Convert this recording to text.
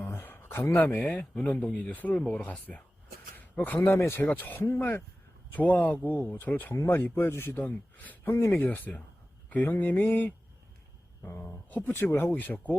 강남에 논현동에 이제 술을 먹으러 갔어요. 강남에 제가 정말 좋아하고 저를 정말 이뻐해 주시던 형님이 계셨어요. 그 형님이 호프집을 하고 계셨고.